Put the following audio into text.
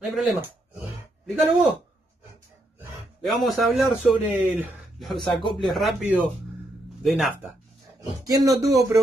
No hay problema. Explícalo vos. Le vamos a hablar sobre los acoples rápidos de nafta. ¿Quién no tuvo